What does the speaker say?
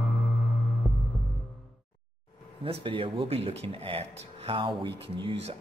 In this video, we'll be looking at how we can use